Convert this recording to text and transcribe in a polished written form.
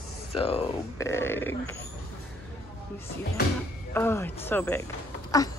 So big. You see that? Oh, it's so big.